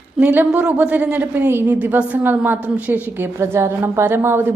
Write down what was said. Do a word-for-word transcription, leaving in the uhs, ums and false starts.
നിലമ്പൂർ ഉപതെരഞ്ഞെടുപ്പിന് ഇനി ദിവസങ്ങൾ മാത്രം ശേഷിക്കെ പ്രചാരണം പരമാവധി.